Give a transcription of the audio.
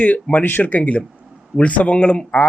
മനുഷ്യർക്കെങ്കിലും ഉത്സവങ്ങളും.